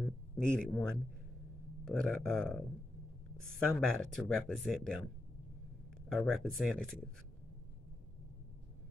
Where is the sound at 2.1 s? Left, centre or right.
Centre.